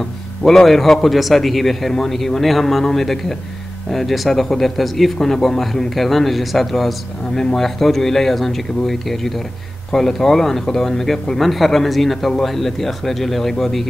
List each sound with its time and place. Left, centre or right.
0.4 s speech: centre